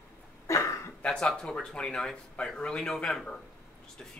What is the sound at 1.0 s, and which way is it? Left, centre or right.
Speech, centre.